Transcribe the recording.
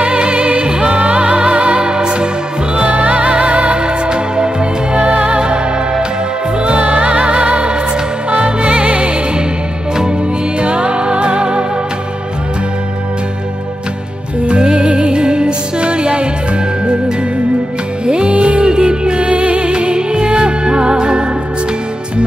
Mijn hart vraagt om jou, vraagt alleen om jou. Eens zul jij het voelen, heel diep in je hart.